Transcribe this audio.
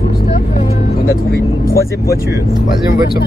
On a trouvé une troisième voiture. Troisième voiture.